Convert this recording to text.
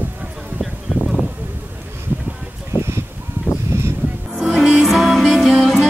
Záviděl.